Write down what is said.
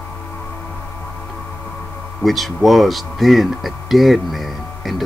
Which was then a dead man and